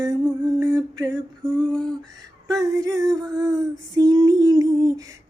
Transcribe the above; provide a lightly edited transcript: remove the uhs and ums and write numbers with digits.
మున ప్రభువా పరవాసిని.